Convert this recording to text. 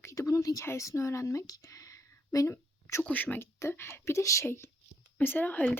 Bunun hikayesini öğrenmek benim çok hoşuma gitti. Bir de şey, mesela Halide.